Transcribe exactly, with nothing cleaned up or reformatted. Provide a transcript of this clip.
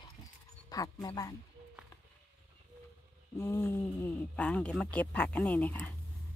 ผักแม่บ้าน นี่ฟางเดี๋ยวมาเก็บผักกันนี่นี่ค่ะ